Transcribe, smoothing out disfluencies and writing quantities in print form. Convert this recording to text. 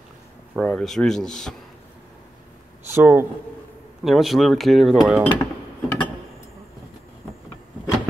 for obvious reasons. So, you know, once you lubricate it with oil,